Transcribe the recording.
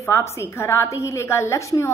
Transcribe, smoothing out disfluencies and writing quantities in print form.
वापसी, घर आते ही लेगा लक्ष्मी।